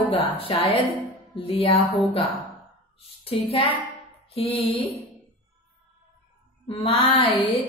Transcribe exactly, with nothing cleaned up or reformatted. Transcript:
होगा, शायद लिया होगा, ठीक है। He might.